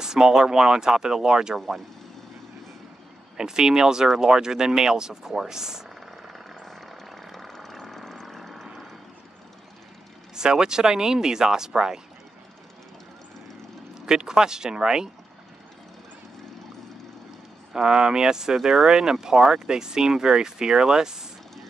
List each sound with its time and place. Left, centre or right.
0.0 s speech: centre
3.3 s speech: centre
6.6 s vehicle: centre
10.3 s speech: centre
14.0 s speech: centre
17.7 s speech: centre